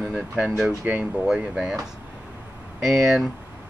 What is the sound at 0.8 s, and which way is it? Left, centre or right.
Speech, right.